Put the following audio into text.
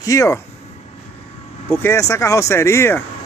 Aqui, ó. Porque essa carroceria,